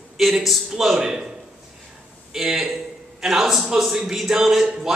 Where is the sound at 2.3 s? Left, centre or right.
Centre.